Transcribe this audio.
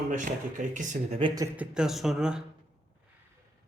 15 dakika ikisini de beklettikten sonra.